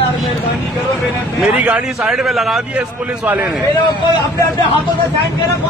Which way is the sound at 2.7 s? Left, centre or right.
Centre.